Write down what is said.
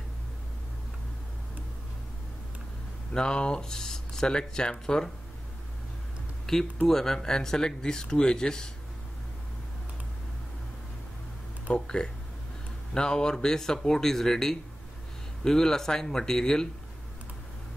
Now select chamfer, keep 2 mm and select these two edges. Okay, now our base support is ready. We will assign material.